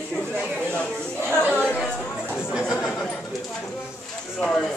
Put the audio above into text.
Sorry.